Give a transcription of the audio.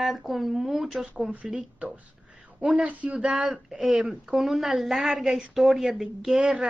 Con muchos conflictos, una ciudad con una larga historia de guerra.